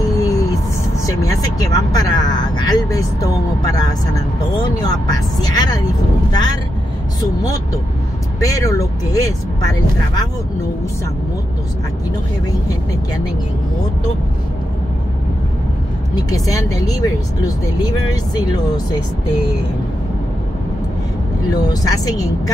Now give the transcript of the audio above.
Se me hace que van para Galveston o para San Antonio a pasear, a disfrutar su moto. Pero lo que es para el trabajo no usan motos. Aquí no se ven gente que anden en moto, ni que sean deliveries. Los deliveries y los hacen en